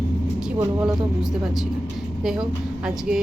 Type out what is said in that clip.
কী বলবো বলো তো, বুঝতে পারছি না। যাই হোক, আজকে।